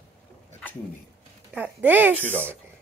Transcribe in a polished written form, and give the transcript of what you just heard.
A toonie. Got this. $2 coin.